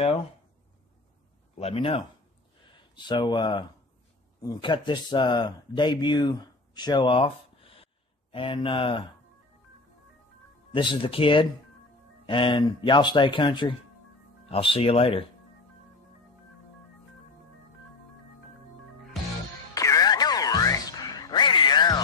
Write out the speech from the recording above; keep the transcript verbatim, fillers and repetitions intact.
Let me know. So, uh, we can cut this, uh, debut show off. And, uh, this is the Kid, and y'all stay country. I'll see you later. Radio.